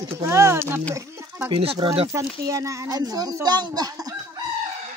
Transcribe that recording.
Ito pala yung finished product. Santiya na ano, Ang sundang.